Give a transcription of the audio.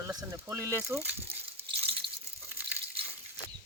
લસણને ફોલી લેશું.